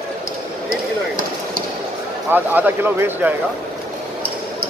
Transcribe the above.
3 kilo है। आधा kilo waste जाएगा।